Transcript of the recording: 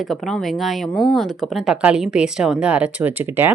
அதுக்கப்புறம் வெங்காயமும் அதுக்கப்புறம் தக்காளியும் பேஸ்ட்டாக வந்து அரைச்சி வச்சுக்கிட்டேன்.